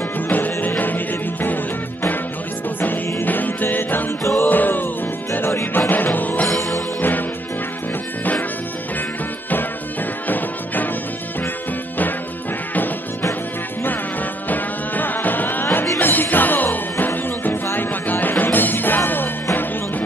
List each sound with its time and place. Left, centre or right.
0.3 s music: left
2.8 s music: left
4.2 s music: left
4.5 s music: left
10.2 s music: left
14.5 s music: left